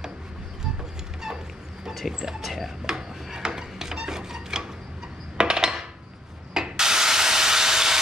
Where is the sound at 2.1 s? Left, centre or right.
Centre.